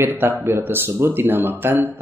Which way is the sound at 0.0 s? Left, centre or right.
Right.